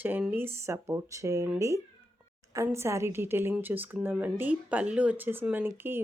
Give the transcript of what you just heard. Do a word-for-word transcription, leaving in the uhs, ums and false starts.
చేయండి, సపోర్ట్ చేయండి. And sari detailing చూసుకుందామండి. పళ్ళు వచ్చేసి మనకి.